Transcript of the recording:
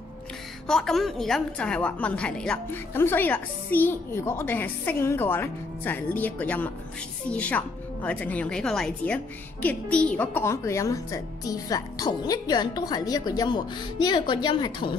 好啊，咁而家就係話問題嚟啦。咁所以啦，C 如果我哋係升嘅話咧，就係呢一個音啦，C sharp。我哋淨係用幾個例子啦。跟住 D 如果降一個音咧，就係 D flat。同一樣都係呢一個音喎，呢一個音係同。